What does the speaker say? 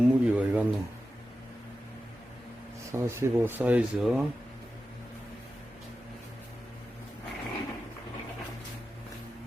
무기가 어디 갔노? 45 사이즈.